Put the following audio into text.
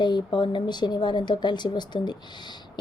ఈ పౌర్ణమి శనివారంతో కలిసి వస్తుంది.